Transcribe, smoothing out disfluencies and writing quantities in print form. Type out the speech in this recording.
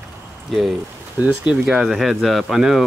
Yay. So just give you guys a heads up. I know